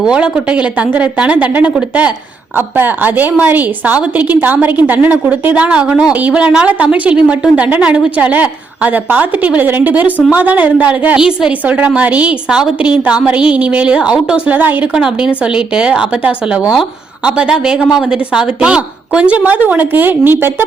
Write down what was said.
ஓலை கொட்டையில தங்குறது தானே தண்டனை கொடுத்த, அப்ப அதே மாதிரி சாவித்திரிக்கும் தாமரைக்கும் தண்டனை கொடுத்தே தான் ஆகணும். இவ்வளவு நாள தமிழ்ச்செல்வி மட்டும் தண்டனை அனுபவிச்சால அதை பார்த்துட்டு இவளுக்கு ரெண்டு பேரும் சும்மா தானே இருந்தாளுக. ஈஸ்வரி சொல்ற மாதிரி சாவித்திரியும் தாமரையும் இனிமேலு அவுட் ஹவுஸ்ல தான் இருக்கணும் அப்படின்னு சொல்லிட்டு அப்பதான் சொல்லவும், அப்பதான் வேகமா வந்துட்டு சாவித்திரி, கொஞ்சமாவது உனக்கு நீ பெத்த